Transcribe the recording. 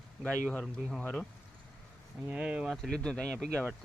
ગાયું હારું, ભીહું હારું. અહીંયા એ વાંથી લીધું તો અહીંયા પીગા વાટતા.